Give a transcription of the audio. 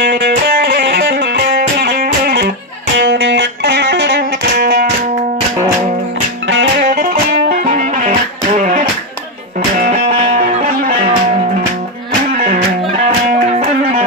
(no speech)